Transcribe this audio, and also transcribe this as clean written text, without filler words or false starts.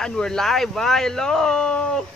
And we're live. Bye. Hello!